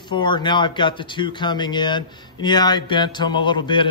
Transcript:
Now I've got the two coming in. And yeah, I bent them a little bit.